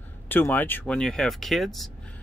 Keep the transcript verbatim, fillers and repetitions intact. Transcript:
Too much when you have kids.